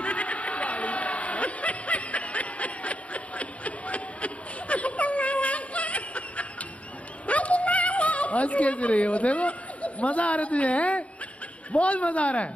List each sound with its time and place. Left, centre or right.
0.0 s a sound: left
7.2 s yodeling: left
11.7 s a man's voice: left